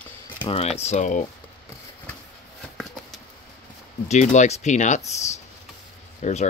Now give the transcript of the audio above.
Alright, so dude likes peanuts. There's our